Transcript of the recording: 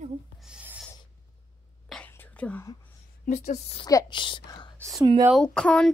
Mr. Sketch Smell Con.